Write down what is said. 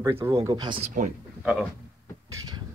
Break the rule and go past this point. Uh-oh.